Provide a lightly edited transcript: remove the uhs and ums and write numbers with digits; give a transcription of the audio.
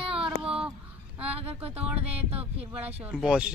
और वो अगर कोई तोड़ दे तो फिर बड़ा शोर। बहुत।